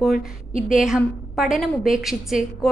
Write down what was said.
ഇദ്ദേഹം പഠനമുപേക്ഷിച്ച്.